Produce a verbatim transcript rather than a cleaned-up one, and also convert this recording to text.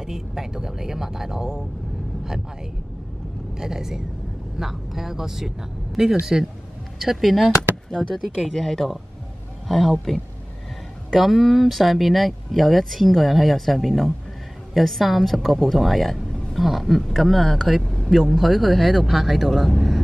啲病毒入嚟啊嘛，大佬，係咪？睇睇先，嗱，睇下個船啊，呢條船出邊呢，有咗啲記者喺度，喺後邊。咁上邊呢，有一千個人喺入上邊咯，有三十個葡萄牙人嚇，嗯，咁啊，佢容許佢喺度拍喺度啦。